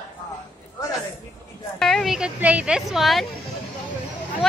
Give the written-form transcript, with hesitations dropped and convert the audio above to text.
Or we could play this one.